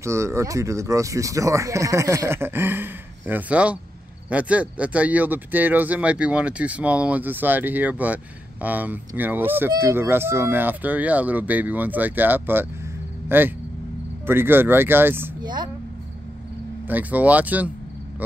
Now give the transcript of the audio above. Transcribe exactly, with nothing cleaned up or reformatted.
To the, or two to the grocery store. Yeah. Yeah, so that's it. That's our yield of potatoes. There might be one or two smaller ones inside of here, but um, you know, we'll sift through the rest of them after. Yeah, little baby ones like that. But hey, pretty good, right, guys? Yep. Thanks for watching.